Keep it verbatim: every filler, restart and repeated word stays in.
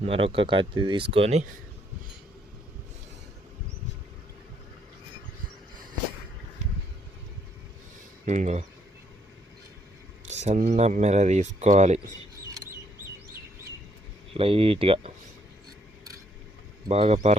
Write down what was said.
మరొక కత్తి తీసుకొని ఇంగో సన్న మెర తీసుకోవాలి, లైట్గా బాగా.